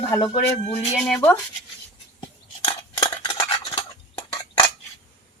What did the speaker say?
ভালো করে বুলিয়ে নেব।